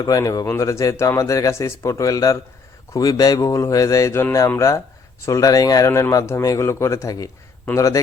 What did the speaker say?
করে নেব। বন্ধুরা, যেহেতু আমাদের কাছে স্পট ওয়েল্ডার খুবই ব্যয়বহুল হয়ে যায়, এই জন্য আমরা সোল্ডারিং আয়রনের মাধ্যমে এগুলো করে থাকি। বন্ধুরা।